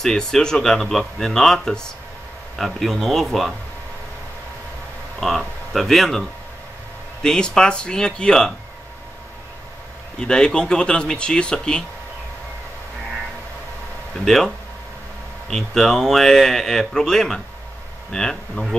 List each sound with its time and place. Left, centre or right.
0.0 s speech: centre
5.7 s speech: centre
7.2 s speech: centre
10.2 s speech: centre
14.2 s speech: centre
15.5 s speech: centre